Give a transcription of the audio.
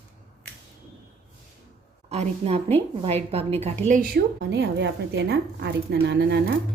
આ રીતના આપણે વ્હાઈટ ભાગને કાઢી લઈશું અને હવે આપણે તેના આ રીતના નાના નાના